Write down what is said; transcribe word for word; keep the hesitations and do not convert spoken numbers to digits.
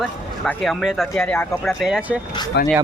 બાકી અમરે તો અત્યારે આ કપડાં પહેર્યા છે અને.